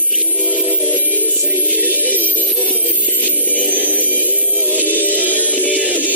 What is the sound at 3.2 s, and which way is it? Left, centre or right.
Music, left.